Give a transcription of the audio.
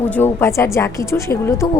পুজো উপাচার যা কিছু সেগুলো তো।